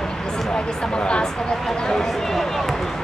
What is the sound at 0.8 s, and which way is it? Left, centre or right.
Speech, left.